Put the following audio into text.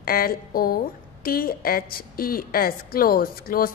CLOTHES, clothes. Clothes.